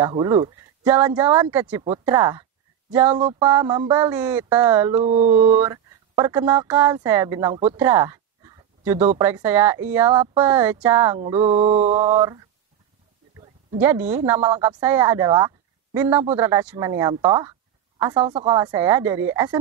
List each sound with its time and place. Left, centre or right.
0.0 s a woman's voice: centre
3.4 s speech: centre
5.0 s a woman's voice: centre
5.3 s a woman's voice: centre
11.5 s a woman's voice: centre